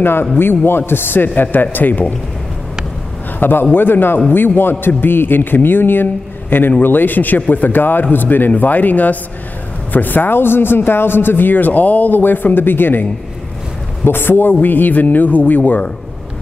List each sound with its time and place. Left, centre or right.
0.0 s a man's voice: left
3.3 s a man's voice: left
14.0 s a man's voice: left